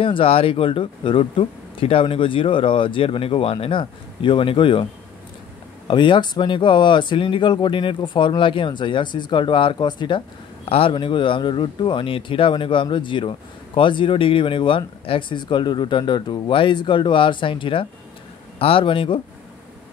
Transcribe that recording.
हुन्छ? R equal to root two, theta भनेको zero र Z भनेको वान, होइन? यो भनेको यो। अब यक्स भनेको, अब सिलिन्ड्रिकल कोअर्डिनेटको फर्मुला के हुन्छ? X is equal to r cos theta। R भनेको हाम्रो रुट टू अनि थिटा भनेको हाम्रो zero। Cos 0 degree भनेको one। X is equal to root under two। Y is equal to r sine theta। R भनेको।